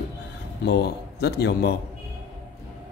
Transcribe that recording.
Màu rất nhiều màu.